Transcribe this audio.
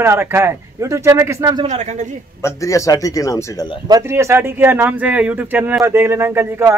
बना रखा है। यूट्यूब चैनल किस नाम से बना रखा है अंकल जी? बद्री असाटी के नाम से डाला है। बद्री असाटी के नाम से यूट्यूब चैनल पर देख लेना अंकल जी का।